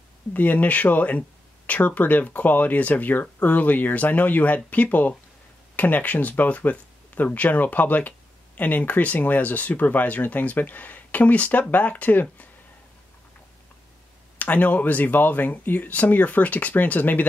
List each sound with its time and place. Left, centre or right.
0.3 s speech: left
14.4 s speech: left